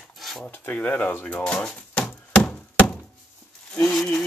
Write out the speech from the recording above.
We'll have to figure that out as we go along.